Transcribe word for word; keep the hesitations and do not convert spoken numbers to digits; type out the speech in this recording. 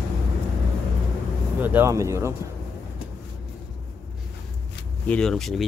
Böyle devam ediyorum. Geliyorum şimdi.